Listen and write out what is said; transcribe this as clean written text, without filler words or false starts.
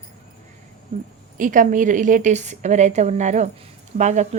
ఇక మీ రిలేటివ్స్ ఎవరైతే ఉన్నారో బాగా.